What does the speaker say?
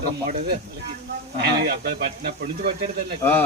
Model ఆయన అబ్బాయి పట్టినప్పటి నుంచి పట్టాడు దాన్ని.